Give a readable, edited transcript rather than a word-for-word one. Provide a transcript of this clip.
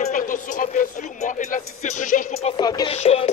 Le perdant sera bien sûr moi, et là si c'est vrai, faut pas ça déconne.